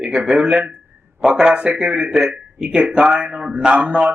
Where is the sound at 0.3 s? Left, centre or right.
Centre.